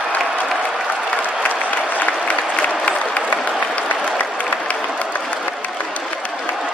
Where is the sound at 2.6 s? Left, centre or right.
Left.